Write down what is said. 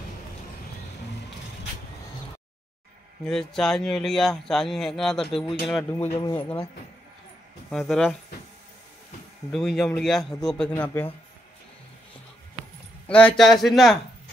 ᱱᱤᱛᱚᱜ ᱪᱟ ᱧᱩᱭ ᱞᱟᱹᱜᱤᱫᱼᱟ, ᱪᱟ ᱧᱩ ᱦᱮᱡ ᱠᱟᱱᱟ᱾ ᱛᱚ ᱰᱩᱸᱵᱩᱜ ᱧᱮᱞ ᱢᱮ, ᱰᱩᱸᱵᱩᱜ ᱡᱚᱢ ᱦᱮᱡ ᱠᱟᱱᱟ᱾ ᱱᱚᱛᱮ ᱨᱮ ᱰᱩᱸᱵᱩᱜ ᱡᱚᱢ ᱞᱟᱹᱜᱤᱫᱼᱟ, ᱩᱫᱩᱜ ᱟᱯᱮ ᱠᱟᱱᱟ ᱟᱯᱮ ᱦᱚᱸ᱾ ᱪᱟ ᱤᱥᱤᱱ ᱱᱟ᱾